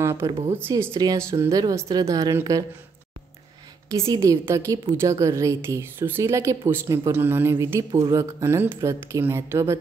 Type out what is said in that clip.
वहां पर बहुत सी स्त्रियां सुंदर वस्त्र धारण कर किसी देवता की पूजा कर रही थी। सुशीला के पूछने पर उन्होंने विधि पूर्वक अनंत व्रत के महत्व।